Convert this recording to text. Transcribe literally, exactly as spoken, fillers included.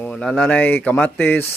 Nananay kamatis.